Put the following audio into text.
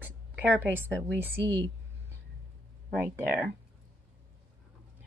carapace that we see right there.